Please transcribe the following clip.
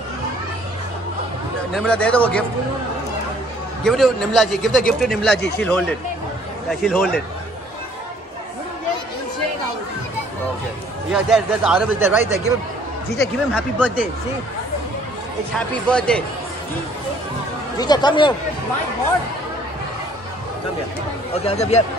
Nirmala, there the gift. Give it to Nirmala ji. Give the gift to Nirmala ji. She'll hold it. Yeah, she'll hold it. Okay. Yeah, there's Arav is there, right there. Give him, Jija, give him happy birthday. See? It's happy birthday. Jija, come here. My God. Come here. Okay, Ajab, yeah.